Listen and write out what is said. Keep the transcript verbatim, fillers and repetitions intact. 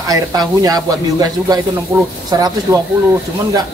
Air tahunya buat biogas juga itu enam puluh, seratus dua puluh, cuman nggak.